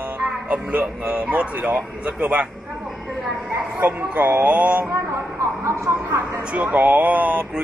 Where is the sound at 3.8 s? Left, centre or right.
Right.